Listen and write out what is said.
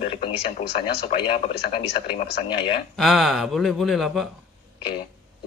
Dari pengisian pulsanya supaya Bapak disangka bisa terima pesannya ya. Ah, boleh, boleh lah, Pak. Oke.